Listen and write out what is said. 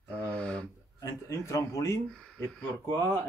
Un trampoline, et pourquoi?